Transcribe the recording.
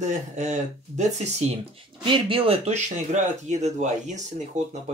dc7. Теперь белые точно играют ед2. Единственный ход на победу.